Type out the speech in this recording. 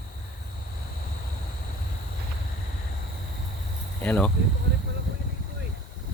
Ayan oh.